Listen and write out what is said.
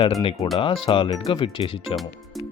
ల్యాడర్ని కూడా సాలిడ్గా ఫిట్ చేసి ఇచ్చాము.